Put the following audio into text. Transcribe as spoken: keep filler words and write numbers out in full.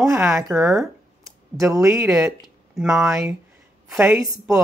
Hacker deleted my Facebook.